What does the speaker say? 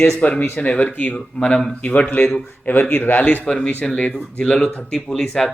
Permission ఎవరికి మనం ఇవ్వట్లేదు, ఎవరికి ర్యాలీస్ పర్మిషన్ లేదు. జిల్లాలో 30 పోలీస్ యాక్ట్.